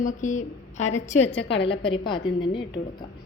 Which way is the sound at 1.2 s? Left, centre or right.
Left.